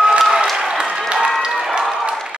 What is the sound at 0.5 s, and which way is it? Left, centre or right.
Applause, centre.